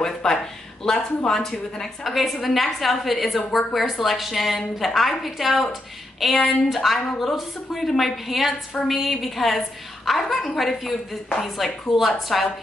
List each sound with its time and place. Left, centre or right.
0.0 s a sound: centre
0.8 s a woman's voice: centre
2.0 s a woman's voice: centre